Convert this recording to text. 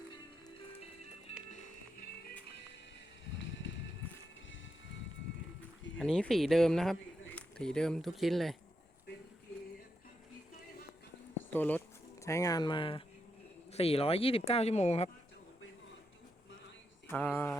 อันนี้สีเดิมนะครับ สีเดิมทุกชิ้นเลย ตัวรถใช้งานมา 429 ชั่วโมงครับ